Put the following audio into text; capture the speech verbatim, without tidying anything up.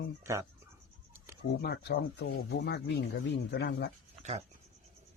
ครับ ผู้มักสองตัวผู้มักวิ่งก็วิ่งตัวนั้นละ ครับ